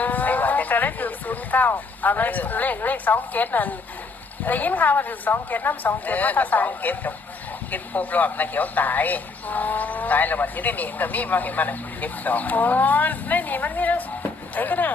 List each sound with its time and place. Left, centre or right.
0.0 s speech: left